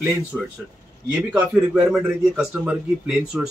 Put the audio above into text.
Plane sweat shirt, ये भी काफी रिक्वायरमेंट रहती है कस्टमर की। Plane sweat.